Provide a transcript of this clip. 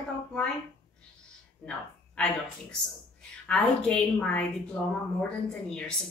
About wine? No, I don't think so. I gained my diploma more than 10 years